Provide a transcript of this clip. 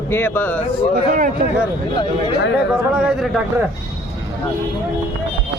ಐತ್ರಿ ಡಾಕ್ಟ್ರ್.